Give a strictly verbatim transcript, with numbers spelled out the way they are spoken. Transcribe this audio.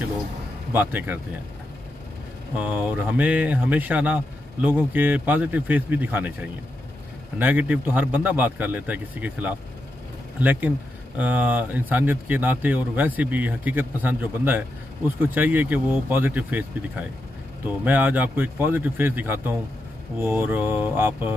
लोग बातें करते हैं और हमें हमेशा ना लोगों के पॉजिटिव फेस भी दिखाने चाहिए। नेगेटिव तो हर बंदा बात कर लेता है किसी के ख़िलाफ़, लेकिन इंसानियत के नाते और वैसे भी हकीकत पसंद जो बंदा है उसको चाहिए कि वो पॉजिटिव फेस भी दिखाए। तो मैं आज आपको एक पॉजिटिव फेस दिखाता हूँ और आप।